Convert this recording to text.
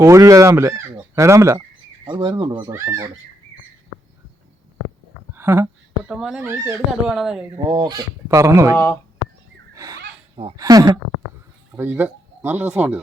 കോഴി വേഴാമ്പല്, വേഴാമ്പല. അത് വരുന്നുണ്ട് കേട്ടോ ഇഷ്ടം പോലെ. കുട്ടമോനെ, നീ ചെടി നടുവാണോന്നാ ചോദിക്കുന്നത്. ഓക്കെ. പറന്നുപോയി. ആ, അപ്പൊ ഇത് നല്ല രസമുണ്ട് ഇത്.